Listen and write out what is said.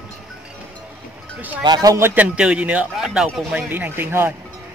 Và không có chần chừ gì nữa, bắt đầu cùng mình đi hành trình thôi.